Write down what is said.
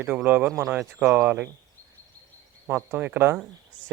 YouTube logo మనం ఇచ్చుకోవాలి. మొత్తం ఇక్కడ.